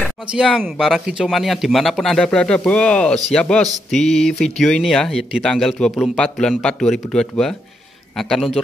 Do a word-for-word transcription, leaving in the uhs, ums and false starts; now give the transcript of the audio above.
Selamat siang para kicaumania dimanapun Anda berada, bos. Ya bos, di video ini ya, di tanggal dua puluh empat bulan empat dua ribu dua puluh dua akan luncur.